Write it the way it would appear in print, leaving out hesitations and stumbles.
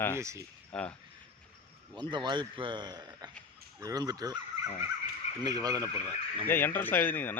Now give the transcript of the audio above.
BSc. வந்த வாய்ப்பை இழந்துட்டு இன்னைக்கு வேதனைப்படுறேன். ஏன் என்ட்ரன்ஸ் எழுதுனீங்க?